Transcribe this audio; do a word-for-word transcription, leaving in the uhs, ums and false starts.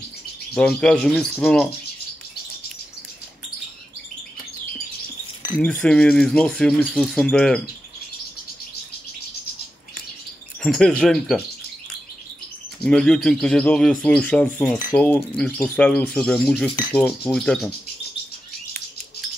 Da vam kažem iskreno, nisam je ni iznosio, mislio sam da je da je ženka. Međutim, kad je dobio svoju šansu na stolu, ispostavio se da je mužjak i to kvalitetan.